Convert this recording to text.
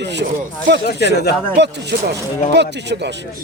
2510, 2510, 2510।